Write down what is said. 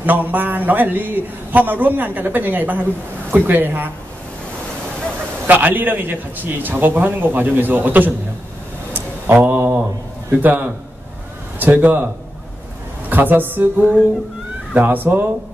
น้องบ้างน้องแอลลี่ พอมาร่วมงานกันแล้วเป็นยังไงบ้างคะคุณเกรฮะ 그러니까 알리랑 이제 같이 작업을 하는 거 과정에서 어떠셨나요? 일단 제가 가사 쓰고 나서.